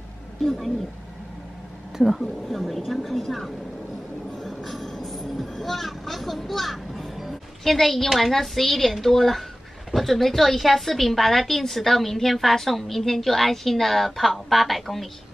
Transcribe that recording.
600米这个。有违章拍照。哇，好恐怖啊！现在已经晚上11点多了，我准备做一下视频，把它定时到明天发送，明天就安心的跑800公里。